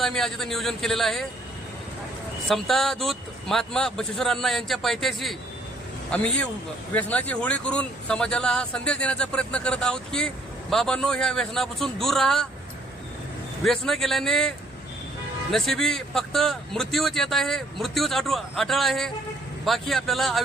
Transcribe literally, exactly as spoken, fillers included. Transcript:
आम्ही आज इथं नियोजन केलेलं आहे. समतादूत महात्मा बसवेश्वरांना यांच्या पायथ्याशी आम्ही ही व्यसनाची होळी करून समाजाला हा संदेश देण्याचा प्रयत्न करत आहोत की बाबांनो, ह्या व्यसनापासून दूर राहा. व्यसन केल्याने नशिबी फक्त मृत्यूच येत आहे, मृत्यूच अटू अटळ आहे, बाकी आपल्याला.